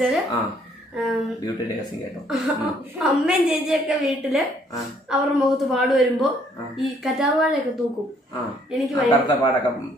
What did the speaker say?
ആ ബ്യൂട്ടി രഹസ്യം കേട്ടോ. അമ്മയും ചേച്ചിയൊക്കെ വീട്ടില് അവരുടെ മുഖത്ത് പാട് വരുമ്പോ ഈ കറ്റാർവാഴയൊക്കെ തൂക്കും. എനിക്ക് കറുത്ത പാടൊക്കെ.